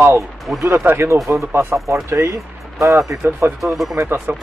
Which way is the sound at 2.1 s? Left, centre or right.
Right.